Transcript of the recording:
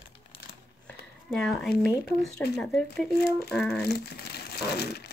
Now, I may post another video on